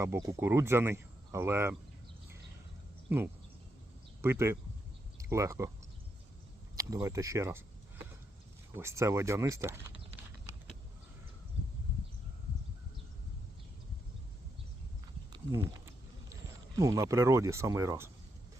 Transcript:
Або кукурудзяний, але, ну, пити легко. Давайте ще раз. Ось це водянисте. Ну, на природі самий раз.